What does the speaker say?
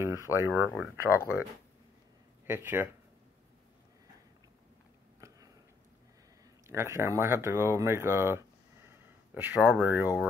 Flavor with the chocolate hit you. Actually, I might have to go make a strawberry over.